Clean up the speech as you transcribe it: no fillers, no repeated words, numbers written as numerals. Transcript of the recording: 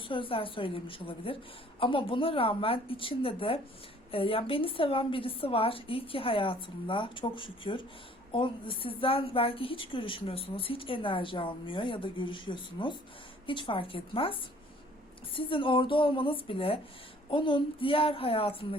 Sözler söylemiş olabilir. Ama buna rağmen içinde de yani beni seven birisi var. İyi ki hayatımda, çok şükür. Sizden belki hiç görüşmüyorsunuz, hiç enerji almıyor ya da görüşüyorsunuz. Hiç fark etmez. Sizin orada olmanız bile onun diğer hayatındaki